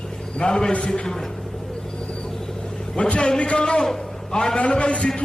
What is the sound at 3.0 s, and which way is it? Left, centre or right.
A man's voice, left.